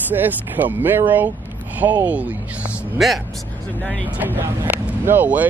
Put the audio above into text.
SS Camaro. Holy snaps. There's a 918 down there. No way.